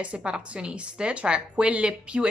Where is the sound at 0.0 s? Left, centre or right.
Right.